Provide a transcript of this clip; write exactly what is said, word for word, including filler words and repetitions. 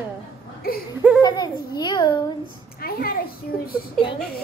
Because it's huge. I had a huge thank you.